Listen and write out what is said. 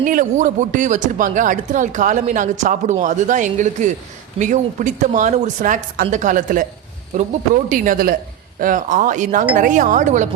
தண்ணியில் ஊற போட்டு வச்சுருப்பாங்க. அடுத்த நாள் காலமே நாங்கள் சாப்பிடுவோம். அதுதான் எங்களுக்கு மிகவும் பிடித்தமான ஒரு ஸ்நாக்ஸ் அந்த காலத்தில். ரொம்ப ப்ரோட்டீன் அதில். நாங்கள் நிறைய ஆடு வளர்ப்போம்.